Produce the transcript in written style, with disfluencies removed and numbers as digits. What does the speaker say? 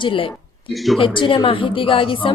ಜಿಲ್ಲೆ. ಹೆಚ್ಚಿನ ಮಾಹಿತಿಗಾಗಿ.